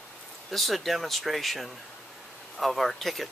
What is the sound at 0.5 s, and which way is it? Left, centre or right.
Speech, centre.